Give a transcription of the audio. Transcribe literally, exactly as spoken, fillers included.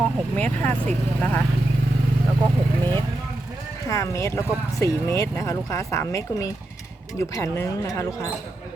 หกเมตรห้าสิบนะคะ แล้วก็ หก เมตร ห้า เมตร แล้วก็ สี่ เมตรนะคะ ลูกค้า สาม เมตรก็มี อยู่แผ่นนึงนะคะ ลูกค้า